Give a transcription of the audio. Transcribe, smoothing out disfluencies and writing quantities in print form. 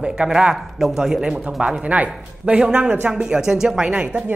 Vệ camera, đồng thời hiện lên một thông báo như thế này. Về hiệu năng được trang bị ở trên chiếc máy này, tất nhiên.